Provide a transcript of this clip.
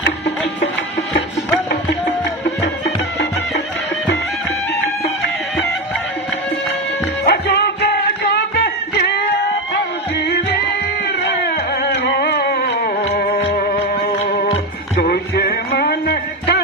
दुश्मन।